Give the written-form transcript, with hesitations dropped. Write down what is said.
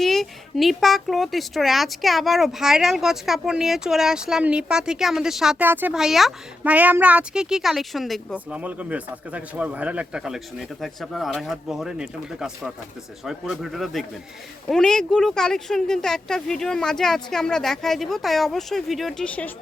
Nipa cloth স্টোরে। আজকে আবারও ভাইরাল গজ কাপড় নিয়ে চলে আসলাম নিপা থেকে। আমাদের সাথে আছে ভাইয়া। ভাইয়া, আমরা আজকে কি কালেকশন দেখব? আসসালামু আলাইকুম ভিউয়ার্স, আজকে থাকে সবার ভাইরাল একটা কালেকশন। এটা থাকছে আপনার 2.5 হাত বহরে নেটের মধ্যে কাজ করা থাকতেছে। সবাই পুরো ভিডিওটা দেখবেন। অনেকগুলো কালেকশন কিন্তু একটা ভিডিওর মাঝে আজকে আমরা দেখাই দিব, তাই অবশ্যই ভিডিওটি শেষ।